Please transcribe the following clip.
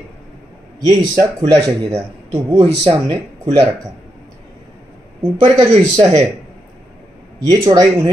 ये हिस्सा खुला चाहिए था, तो वो हिस्सा हमने खुला रखा। ऊपर का जो हिस्सा है ये चौड़ाई उन्हें।